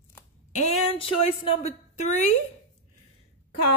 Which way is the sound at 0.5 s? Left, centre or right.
Left.